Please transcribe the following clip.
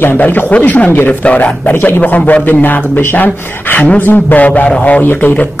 برای که خودشون هم گرفتارن، برای که اگه بخوام وارد نقد بشن هنوز این باورهای غیر.